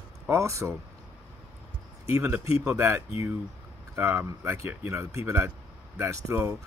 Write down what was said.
Also, even the people that you, like, you know, the people that still